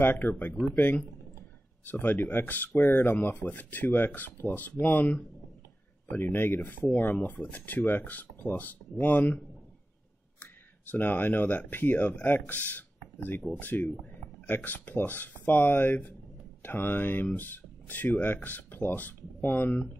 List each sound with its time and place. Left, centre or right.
0.0 s speech: left
1.9 s speech: left
10.4 s speech: left